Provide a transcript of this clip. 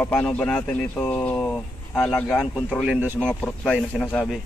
Paano ba natin ito alagaan, kontrolin doon sa mga fruit fly na sinasabi?